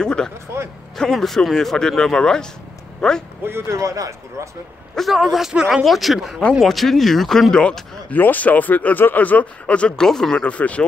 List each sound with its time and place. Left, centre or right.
0.0 s vehicle: centre
0.9 s a man's voice: centre
3.4 s speech: right
4.9 s speech: centre
8.1 s speech: left